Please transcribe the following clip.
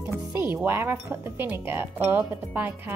You can see where I've put the vinegar over the